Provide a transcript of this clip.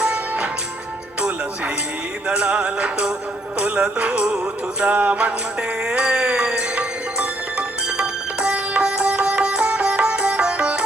తులసీ దళాలతో తులదూచుదామంటే.